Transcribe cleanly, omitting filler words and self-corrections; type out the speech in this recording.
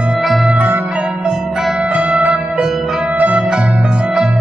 (no speech)